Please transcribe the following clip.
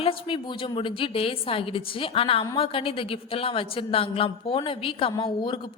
லட்சுமி பூஜை முடிஞ்சு டேஸ் ஆகிடுச்சு. ஆனால் அம்மாக்காண்டி இந்த கிஃப்ட் எல்லாம் வச்சிருந்தாங்களாம். போன வீக் அம்மா ஊருக்கு.